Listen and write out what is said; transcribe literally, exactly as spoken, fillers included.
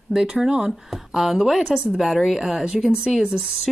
They turn on. Um, the way I tested the battery, uh, as you can see, is a super